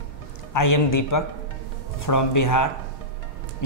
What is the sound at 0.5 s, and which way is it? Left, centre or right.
A man's voice, left.